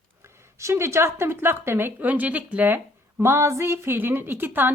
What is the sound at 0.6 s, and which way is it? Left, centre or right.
A woman's voice, right.